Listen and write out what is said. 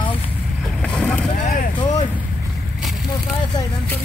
Stoj. Už moc najetej, vem to.